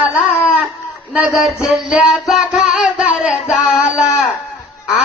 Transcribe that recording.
नगर जिल्ह्याचा खासदार झाला.